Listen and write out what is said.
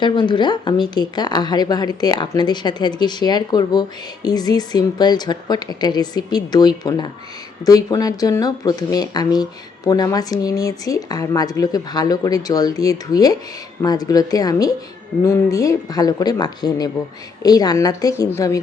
নমস্কার বন্ধুরা, আমি কেকা আহারে বাহারিতে আপনাদের সাথে আজকে শেয়ার করব ইজি সিম্পল ঝটপট একটা রেসিপি দই পোনা। দই পোনার জন্য প্রথমে আমি পোনা মাছ নিয়ে নিয়েছি আর মাছগুলোকে ভালো করে জল দিয়ে ধুয়ে মাছগুলোতে আমি নুন দিয়ে ভালো করে মাখিয়ে নেব। এই রান্নাতে কিন্তু আমি